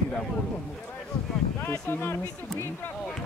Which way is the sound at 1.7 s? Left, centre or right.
Left.